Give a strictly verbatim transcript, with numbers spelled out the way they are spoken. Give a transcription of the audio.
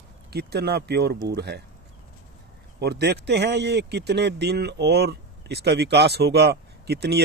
कितना प्योर बूर है। और देखते हैं ये कितने दिन और इसका विकास होगा, कितनी।